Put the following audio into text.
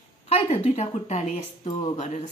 खै त दुईटा खुट्टाले यस्तो गरेर।